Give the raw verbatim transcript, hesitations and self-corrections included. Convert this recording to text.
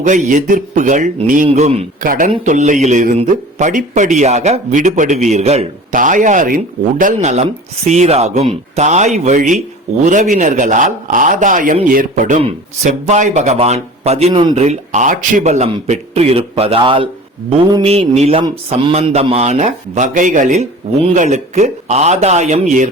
எதிர்ப்புகள் நீங்கும். கடன் தொல்லையிலிருந்து படிப்படியாக விடுபடுவீர்கள். தாயாரின் உடல் நலம் சீராகும். தாய் வழி உறவினர்களால் ஆதாயம் ஏற்படும். செவ்வாய் பகவான் பதினொன்றில் ஆட்சி பலம் பெற்று இருப்பதால் பூமி, நிலம் சம்பந்தமான வகைகளில் உங்களுக்கு ஆதாயம்.